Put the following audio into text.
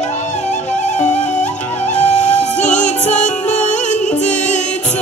Zaten ben de.